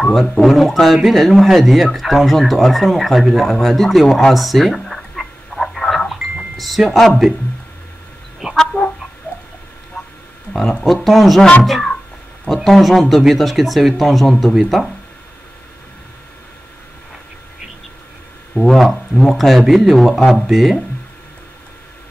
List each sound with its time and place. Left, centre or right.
0.0 s speech: centre
3.6 s a sound: centre
8.4 s chicken: centre
9.3 s a sound: left
10.8 s speech: centre
18.5 s speech: centre
18.8 s speech: centre